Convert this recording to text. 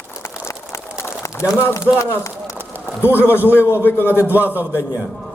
Для нас зараз дуже важливо виконати два завдання.